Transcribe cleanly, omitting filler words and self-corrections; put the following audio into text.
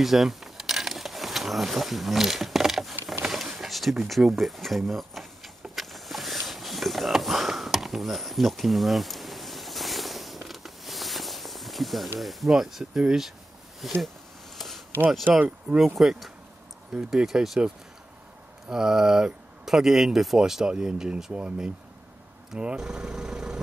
Use them. Oh, I fucking knew it. Stupid drill bit came out. Pick that up. All that knocking around. Keep that there. Right, so there it is. That's it. Right, so real quick, it would be a case of plug it in before I start the engine is what I mean. Alright.